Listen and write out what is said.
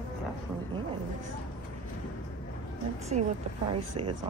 Definitely is. Let's see what the price is.